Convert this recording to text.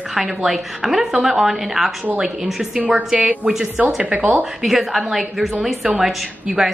Kind of like, I'm gonna film it on an actual like interesting work day, which is still typical because I'm like, there's only so much you guys